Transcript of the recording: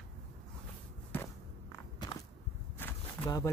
Babal.